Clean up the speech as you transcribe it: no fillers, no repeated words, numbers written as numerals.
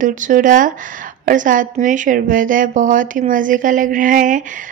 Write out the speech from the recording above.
दूध सोडा और साथ में शरबत है, बहुत ही मज़े का लग रहा है।